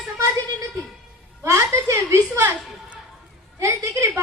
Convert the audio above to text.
સમાજની નથી, વાત છે વિશ્વાસની. જ્યારે દીકરી.